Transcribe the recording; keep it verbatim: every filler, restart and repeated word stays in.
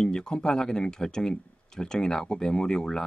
이제 컴파일 하게 되면 결정이 결정이 나고 메모리에 올라.